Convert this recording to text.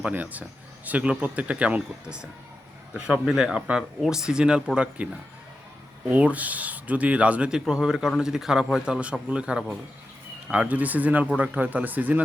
Company আছে, সেগুলো প্রত্যেকটা কেমন করতেছে। তো সব মিলে আপনার ওর সিজনাল প্রোডাক্ট কিনা, ওর যদি রাজনৈতিক প্রভাবের কারণে যদি খারাপ হয় তাহলে সবগুলোই খারাপ হবে, আর যদি সিজনাল প্রোডাক্ট হয় তাহলে সিজনাল।